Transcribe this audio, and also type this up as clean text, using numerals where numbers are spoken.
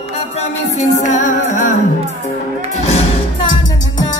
I promise him sound. Na, na, na, na.